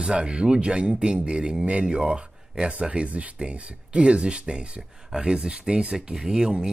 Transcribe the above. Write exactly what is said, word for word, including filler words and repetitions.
Ajude a entenderem melhor essa resistência. Que resistência? A resistência que realmente